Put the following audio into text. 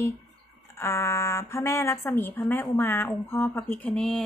พระแม่ลักษมี พระแม่อุมา องค์พ่อพระพิฆเนศ